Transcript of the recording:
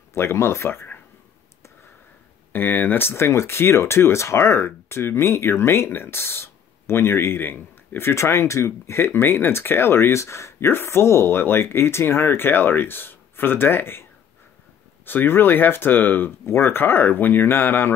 Like a motherfucker. And that's the thing with keto, too. It's hard to meet your maintenance when you're eating. If you're trying to hit maintenance calories, you're full at like 1,800 calories for the day. So you really have to work hard when you're not on